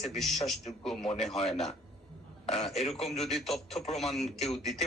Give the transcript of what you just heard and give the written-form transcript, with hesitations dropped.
বিশ্বাসযোগ্য মনে হয় না। এরকম যদি তথ্য প্রমাণ কেউ দিতে।